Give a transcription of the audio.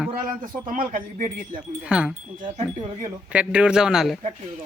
वर आल्यानंतर स्वतः मालकाची भेट घेतली आपण. त्यांच्या फॅक्टरीवर गेलो. फॅक्टरीवर जाऊन आलं. फॅक्टरीवर.